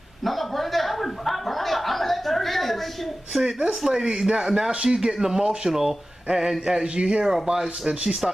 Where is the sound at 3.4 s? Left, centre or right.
Right.